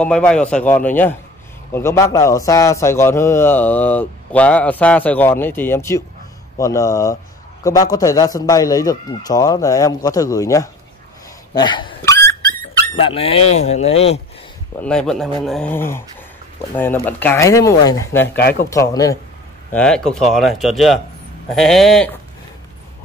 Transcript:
Máy bay vào Sài Gòn rồi nhá. Còn các bác là ở xa Sài Gòn hơn, ở quá ở xa Sài Gòn ấy thì em chịu. Còn các bác có thể ra sân bay lấy được chó là em có thể gửi nhá. Này, bạn này, bạn này, bạn này, bạn này, bạn này, bạn này là bạn cái đấy mọi người này, này cái cộc thỏ này này. Đấy, cộc thỏ này, chuẩn chưa? Đấy.